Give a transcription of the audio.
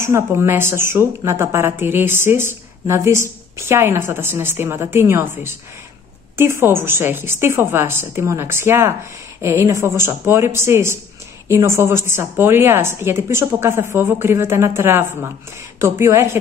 Από μέσα σου, να τα παρατηρήσεις, να δεις ποια είναι αυτά τα συναισθήματα, τι νιώθεις, τι φόβους έχεις, τι φοβάσαι, τη μοναξιά, είναι φόβος απόρριψης, είναι ο φόβος της απώλειας, γιατί πίσω από κάθε φόβο κρύβεται ένα τραύμα, το οποίο έρχεται.